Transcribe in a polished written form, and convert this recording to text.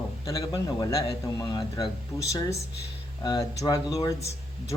Talaga bang nawala itong mga drug pushers, drug lords,